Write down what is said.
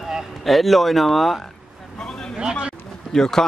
Elle oynama. Gökhan.